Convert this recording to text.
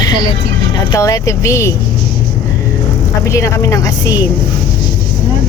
Tele TV. At Telete V. Kabili na kami ng asin.